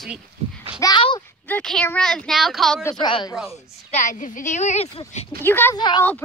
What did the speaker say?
Now the camera is now called the Bros. The viewers, you guys are all.